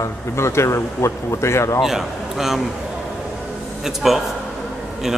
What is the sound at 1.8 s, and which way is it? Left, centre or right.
Speech, centre.